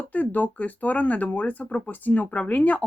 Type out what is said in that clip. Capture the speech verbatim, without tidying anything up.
Доки сторони не домовляться про постійне управління.